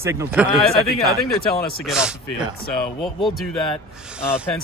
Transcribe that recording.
Signal, Johnny. I think they're telling us to get off the field, so we'll do that. Penn.